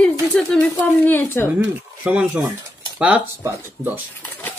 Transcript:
দিছো তুমি কম নিয়েছো। সমান সমান 5 5 10।